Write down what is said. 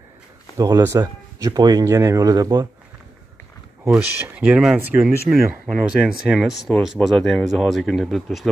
Xudo xohlasa, jup olganga ham yo'lida bor. Xo'sh, германский 13 million. Mana o'zi endi semiz, to'g'risi bozorda ham o'zi hozirgi kunda bilib turibsizlar.